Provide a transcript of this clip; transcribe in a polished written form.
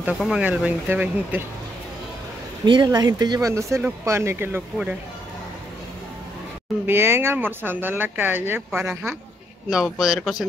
Como en el 2020. Mira la gente llevándose los panes, qué locura. Bien almorzando en la calle para no poder cocinar.